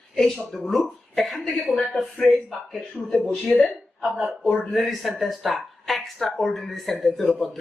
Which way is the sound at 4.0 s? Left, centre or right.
Centre.